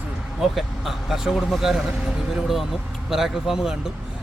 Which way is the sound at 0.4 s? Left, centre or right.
Centre.